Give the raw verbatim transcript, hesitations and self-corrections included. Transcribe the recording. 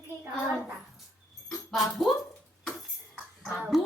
Babu, Babu.